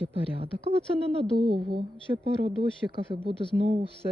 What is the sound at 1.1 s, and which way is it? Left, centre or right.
Speech, right.